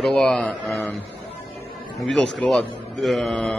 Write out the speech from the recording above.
Увидел с крыла.